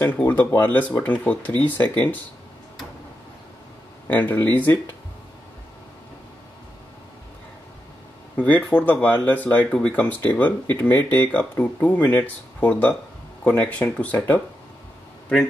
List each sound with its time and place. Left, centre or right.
0.0 s speech: left
4.1 s speech: left
8.4 s speech: centre